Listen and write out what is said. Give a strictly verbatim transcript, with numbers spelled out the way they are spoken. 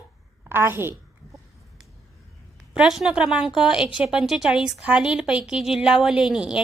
आहे. प्रश्न क्रमांक एकशे पंचेचाळीस, खालीलपैकी जिल्हा व लेणी.